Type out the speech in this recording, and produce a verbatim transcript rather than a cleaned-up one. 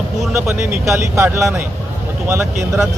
पूर्णपणे निकाली काढला नाही, मग तुम्हाला केंद्रात.